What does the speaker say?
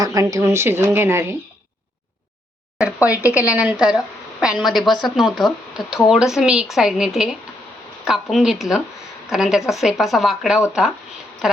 झाकण ठेवून शिजवून घेणार आहे. तर पलटी केल्यानंतर पॅनमध्ये बसत नव्हतं, तर थोडंसं मी एक साईडने ते कापून घेतलं, कारण त्याचा सेप असा वाकडा होता. तर.